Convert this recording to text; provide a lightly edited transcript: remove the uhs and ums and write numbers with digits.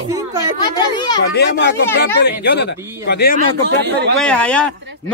Cuando íbamos a comprar Jonathan, cuando íbamos a comprar perigüeyas allá,